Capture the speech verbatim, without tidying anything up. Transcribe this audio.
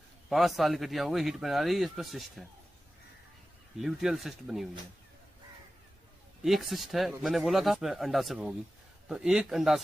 पांच साल की कटिया हो गई, हीट पर आ रही है, इस पर सिस्ट है, ल्यूटियल सिस्ट बनी हुई है। एक सिस्ट है, मैंने बोला था अंडाशय होगी, तो एक अंडाशय।